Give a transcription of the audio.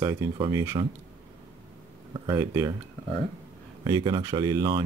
Site information right there. All right, and you can actually launch.